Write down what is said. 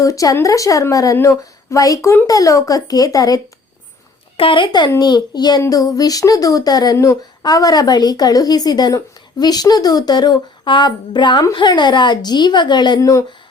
ಚಂದ್ರಶರ್ಮರನ್ನು ವೈಕುಂಠ ಲೋಕಕ್ಕೆ ಕರೆತನ್ನಿ ಎಂದು ವಿಷ್ಣುದೂತರನ್ನು ಅವರ ಬಳಿ ಕಳುಹಿಸಿದನು. ವಿಷ್ಣುದೂತರು ಆ ಬ್ರಾಹ್ಮಣರ ಜೀವಗಳನ್ನು